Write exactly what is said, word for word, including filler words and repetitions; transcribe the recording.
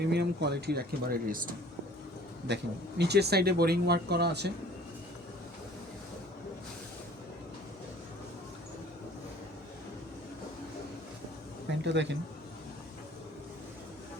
Premium কোয়ালিটির একেবারে ড্রেসটা দেখেন, নিচের সাইডে বোরিং ওয়ার্ক করা আছে। প্যান্টটা দেখেন।